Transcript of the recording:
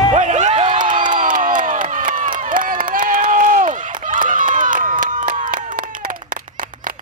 ¡Buena, Leo! ¡Buena, Leo!